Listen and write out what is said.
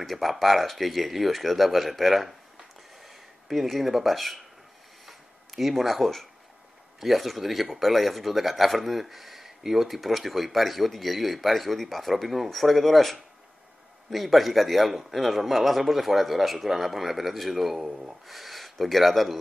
Και παπάρας και γελίος και δεν τα έβγαζε πέρα, πήγαινε και έγινε παπάς. Ή μοναχός. Ή αυτός που δεν είχε κοπέλα, ή αυτός που δεν τα κατάφερνε, ή ό,τι πρόστιχο υπάρχει, ό,τι γελίο υπάρχει, ό,τι ανθρώπινο, φόραγε το ράσο. Δεν υπάρχει κάτι άλλο. Ένας νορμάλ άνθρωπος δεν φοράει το ράσο τώρα να πάει να υπηρετήσει τον κερατά του.